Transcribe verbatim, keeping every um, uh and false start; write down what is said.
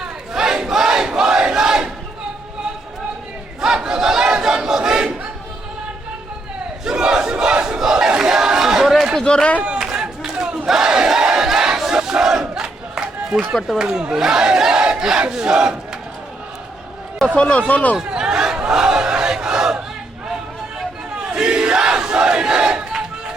জোরে, একটু জোরে পুশ করতে পারবি কিন্তু। Solo solo.